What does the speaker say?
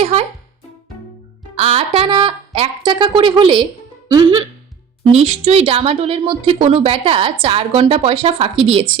হয়? 8 আনা 1 টাকা করে হলে নিশ্চয়ই ডামাডোলের মধ্যে কোনো বেটা 4 গন্ডা পয়সা ফাঁকি দিয়েছে।